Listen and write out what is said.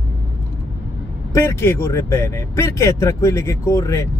Perché corre bene? Perché è tra quelle che corre